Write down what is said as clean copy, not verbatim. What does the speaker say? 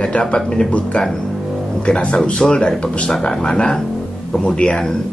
Dapat menyebutkan mungkin asal-usul dari perpustakaan mana, kemudian